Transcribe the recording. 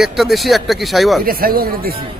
একটা দেশি, একটা কি সাইওয়াল? এটা সাইওয়াল, এটা দেশি।